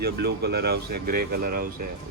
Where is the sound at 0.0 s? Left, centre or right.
Right.